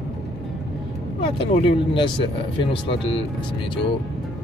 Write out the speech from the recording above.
وتنوليو للناس فين وصلت سميتو.